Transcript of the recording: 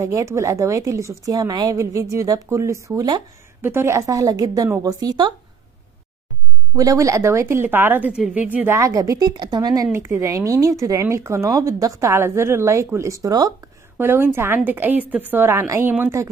المنتجات والأدوات اللي شفتيها معايا في الفيديو ده بكل سهولة بطريقة سهلة جدا وبسيطة. ولو الأدوات اللي اتعرضت في الفيديو ده عجبتك، أتمنى انك تدعميني وتدعمي القناة بالضغط على زر اللايك والاشتراك. ولو انت عندك اي استفسار عن اي منتج.